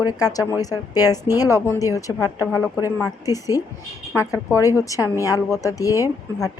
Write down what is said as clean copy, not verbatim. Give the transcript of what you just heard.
করে কাঁচামরিচ আর পেঁয়াজ নিয়ে লবণ দিয়ে হচ্ছে ভাতটা ভালো করে মাখতেছি। মাখার পরে হচ্ছে আমি আলু ভর্তা দিয়ে ভাতটা।